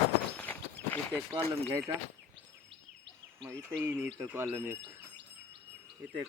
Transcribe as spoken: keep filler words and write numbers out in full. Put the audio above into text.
इथे कॉलम घ्यायचा, मग इथं येईन, इथं कॉलम एक, इथे.